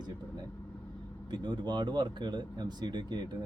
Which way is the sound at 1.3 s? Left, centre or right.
Right.